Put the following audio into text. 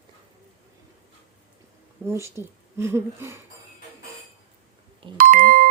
মিষ্টি। এই যে।